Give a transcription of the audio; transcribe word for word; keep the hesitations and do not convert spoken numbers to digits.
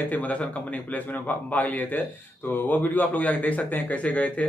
थे मदरसन कंपनी के प्लेसमेंट में भाग लिए थे, तो वो वीडियो आप लोग जाके देख सकते हैं कैसे गए थे।